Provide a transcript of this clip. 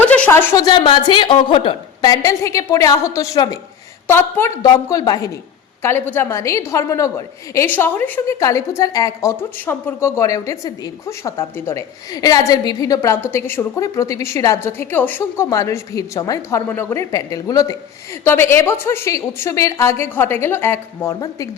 সাজসজ্জার মাঝে অঘটন, প্যান্ডেল থেকে পড়ে আহত শ্রমিক, তৎপর দমকল বাহিনী। কালীপূজা মানেই ধর্মনগর। এই শহরের সঙ্গে কালীপূজার এক অটুট সম্পর্ক গড়ে উঠেছে দীর্ঘ শতাব্দী ধরে। রাজ্যের বিভিন্ন প্রান্ত থেকে শুরু করে প্রতিবেশী রাজ্য থেকে অসংখ্য মানুষ ভিড় জমায় ধর্মনগরের প্যান্ডেলগুলোতে। তবে এবছর সেই উৎসবের আগে ঘটে গেল এক মর্মান্তিক।